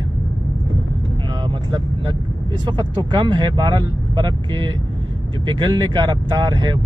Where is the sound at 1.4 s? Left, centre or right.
Right.